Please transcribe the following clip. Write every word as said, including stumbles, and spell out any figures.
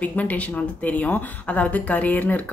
Pigmentation வந்து தெரியும். அதாவது கரேர்னு இருக்க.